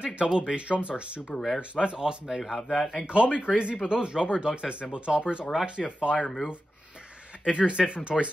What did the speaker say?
Double bass drums are super rare, so that's awesome that you have that. And call me crazy, but those rubber ducks as cymbal toppers are actually a fire move if you're Sid from Toy Story.